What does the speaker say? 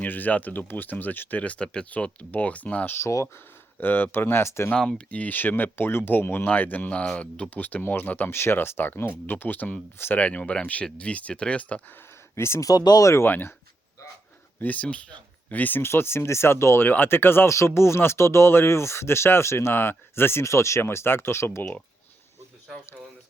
Ніж взяти, допустимо, за 400-500, Бог зна що, принести нам, і ще ми по-любому знайдемо на, допустимо, можна там ще раз так. Ну, допустимо, в середньому беремо ще 200-300. 800 доларів, Ваня? 870 доларів. А ти казав, що був на 100 доларів дешевший за 700 з чимось, так? То що було? Був дешевше, але не.